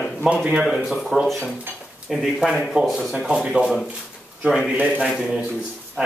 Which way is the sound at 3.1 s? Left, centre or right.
Centre.